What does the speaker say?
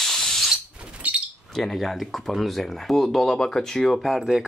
Gene geldik kupanın üzerine. Bu dolaba kaçıyor, perdeye.